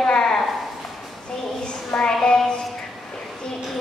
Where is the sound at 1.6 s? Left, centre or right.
Left.